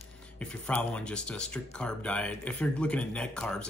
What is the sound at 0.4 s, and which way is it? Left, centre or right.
Speech, centre.